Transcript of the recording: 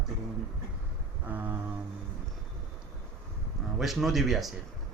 करून वैष्णोदेवी असेल.